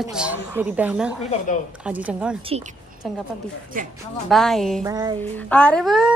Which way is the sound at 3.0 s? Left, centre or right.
Centre.